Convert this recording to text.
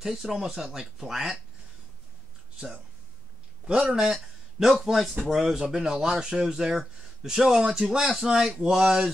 Tasted almost like flat. So, but other than that, no complaints to the Rose. I've been to a lot of shows there. The show I went to last night was